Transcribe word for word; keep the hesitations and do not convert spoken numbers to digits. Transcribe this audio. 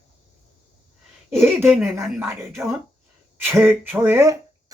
에덴에는 말이죠. 최초의.